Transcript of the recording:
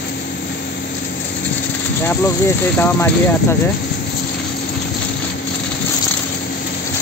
तो आप लोग भी ऐसे ही दवा मारिए अच्छा से।